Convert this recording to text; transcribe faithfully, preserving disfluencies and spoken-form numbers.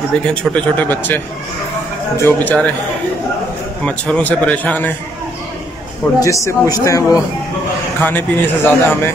ये देखें छोटे छोटे बच्चे जो बेचारे मच्छरों से परेशान हैं और जिससे पूछते हैं वो खाने पीने से ज़्यादा हमें।